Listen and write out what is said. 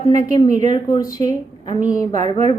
আপনাকে মিরর করছে। আমি বারবার।